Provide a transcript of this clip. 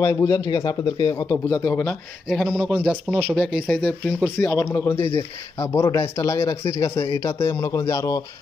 সবাই বুঝেন, ঠিক আছে, আপনাদেরকে অত বোঝাতে হবে না। এখানে মনে করেন জাস্ট 1500 ব্যাগ এই সাইজে প্রিন্ট করছি। আবার মনে করেন যে এই যে বড় ডাইসটা লাগিয়ে রাখছি, ঠিক আছে, এটাতে মনে করেন যে আরও